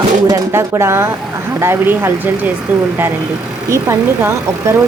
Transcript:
ఊరంతా కూడా హడావిడి హల్చల్ చేస్తూ ఉంటారండి. ఈ పండుగ ఒక్కరోజు.